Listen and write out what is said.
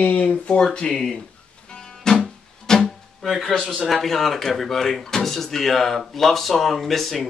14. Merry Christmas and Happy Hanukkah, everybody. This is the love song Missing.